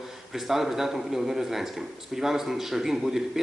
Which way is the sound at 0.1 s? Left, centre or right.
Centre.